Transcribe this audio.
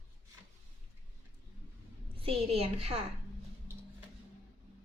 สี่เหรียญค่ะ